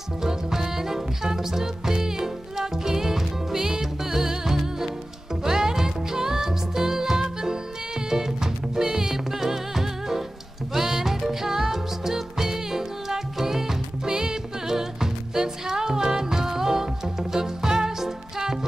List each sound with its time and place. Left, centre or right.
0.2 s music: centre